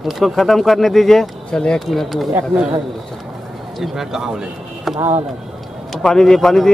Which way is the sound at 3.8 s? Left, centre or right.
Centre.